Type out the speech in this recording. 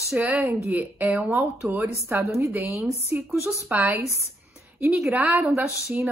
Chiang é um autor estadunidense cujos pais imigraram da China.